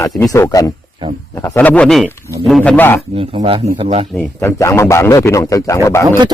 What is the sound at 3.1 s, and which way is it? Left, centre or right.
Speech, right.